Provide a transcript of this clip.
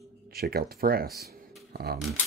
Check out the frass.